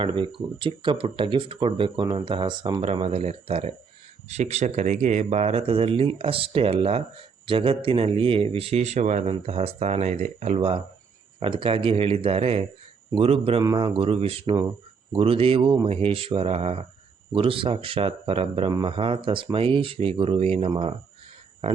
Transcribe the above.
ಮಾಡಬೇಕು, ಚಿಕ್ಕ ಪುಟ್ಟ ಗಿಫ್ಟ್ ಕೊಡಬೇಕು ಅನ್ನುವಂತಹ ಸಂಭ್ರಮದಲ್ಲಿರ್ತಾರೆ. ಶಿಕ್ಷಕರಿಗೆ ಭಾರತದಲ್ಲಿ ಅಷ್ಟೇ ಅಲ್ಲ, ಜಗತ್ತಿನಲ್ಲಿಯೇ ವಿಶೇಷವಾದಂತಹ ಸ್ಥಾನ ಇದೆ ಅಲ್ವಾ? ಅದಕ್ಕಾಗಿ ಹೇಳಿದ್ದಾರೆ, ಗುರುಬ್ರಹ್ಮ ಗುರು ವಿಷ್ಣು ಗುರುದೇವೋ ಮಹೇಶ್ವರ, ಗುರು ಸಾಕ್ಷಾತ್ ಪರಬ್ರಹ್ಮ ತಸ್ಮೈ ಶ್ರೀ ಗುರುವೇ ನಮಃ.